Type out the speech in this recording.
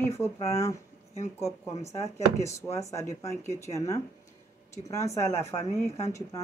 Il faut prendre un cup comme ça, quel que soit, ça dépend que tu en as. Tu prends ça à la famille, quand tu prends.